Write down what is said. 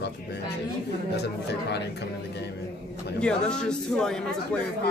Off the bench, and that's something you take pride in coming in the game and playing. Yeah, that's just who I am as a player.